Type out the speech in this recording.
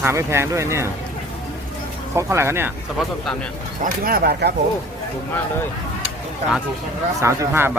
คาไม่แพงด้วยเนี่ยครกเท่าไหร่กันเนี่ยเฉพาะส้มตำเนี่ย 35 บาทครับผม ถูกมากเลย35